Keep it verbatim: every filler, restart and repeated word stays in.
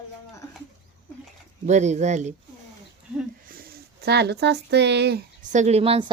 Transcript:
बरी झाली. चालूच असतंय सगळी माणसं.